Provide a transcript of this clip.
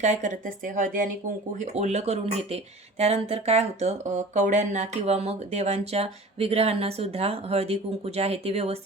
काय करत असते, हळदी आणि कुंकू हे ओलं करून घेते. त्यानंतर काय होतं, कवड्यांना किंवा मग देवांच्या विग्रहांना सुद्धा हळदी कुंकू जे आहे ते व्यवस्थित.